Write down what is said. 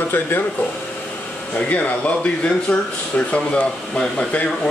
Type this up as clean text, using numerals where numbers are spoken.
Much identical. And again, I love these inserts. They're some of my favorite ones.